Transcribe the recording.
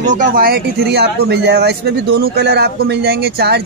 वो का Y83 आपको मिल जाएगा। इसमें भी दोनों कलर आपको मिल जाएंगे, 4।